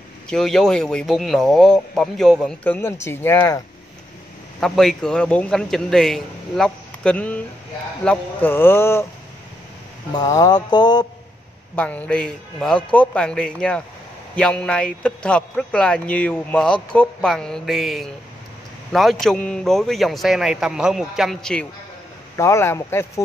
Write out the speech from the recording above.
Chưa dấu hiệu bị bung nổ, bấm vô vẫn cứng anh chị nha. Tắp bi cửa là 4 cánh chỉnh điện, lóc kính, lóc cửa, mở cốp bằng điện, mở cốp bằng điện nha. Dòng này tích hợp rất là nhiều mở cốp bằng điện. Nói chung đối với dòng xe này tầm hơn 100 triệu. Đó là một cái full.